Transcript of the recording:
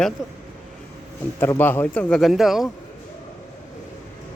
Ito. Ang trabaho ito, ang gaganda oh.